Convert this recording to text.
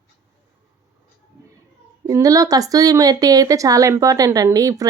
ఇందులో కస్తూరి మేతి అయితే చాలా ఇంపార్టెంట్ అండి.